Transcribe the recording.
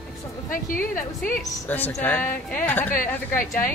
Excellent. Well, thank you. That was it. That's okay. Yeah, have a great day.